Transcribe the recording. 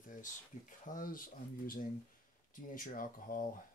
This, because I'm using denatured alcohol.